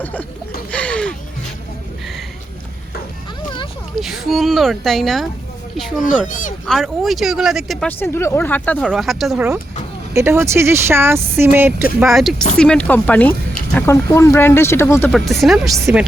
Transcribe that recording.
কি সুন্দর, তাই না? কি সুন্দর। আর ওই যে ওইগুলা দেখতে পাচ্ছেন দূরে, ওর হাতটা ধরো, হাতটা ধরো। এটা হচ্ছে যে শাহ সিমেন্ট বা এটা সিমেন্ট কোম্পানি, এখন কোন ব্র্যান্ডের সেটা বলতে পারতেছি না, বাট সিমেন্ট।